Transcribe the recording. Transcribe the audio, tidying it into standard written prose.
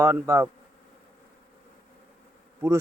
বা পুরুষ।